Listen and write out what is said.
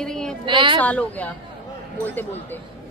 रही है, पूरा एक साल हो गया बोलते बोलते।